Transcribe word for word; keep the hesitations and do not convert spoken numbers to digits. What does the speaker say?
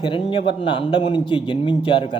హిరణ్యవర్ణ అండము నుంచి జన్మించారు.